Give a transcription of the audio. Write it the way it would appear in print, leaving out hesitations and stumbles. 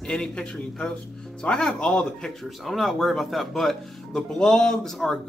Any picture you post. So I have all the pictures. I'm not worried about that, but the blogs are